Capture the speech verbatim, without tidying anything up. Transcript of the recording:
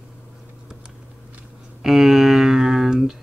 And